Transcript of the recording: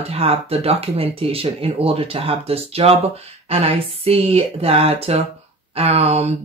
Have the documentation in order to have this job. And I see that